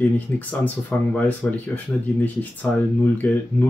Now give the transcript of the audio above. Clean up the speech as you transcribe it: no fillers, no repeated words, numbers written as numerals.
Denen ich nichts anzufangen weiß, weil ich öffne die nicht. Ich zahle null Geld, 0.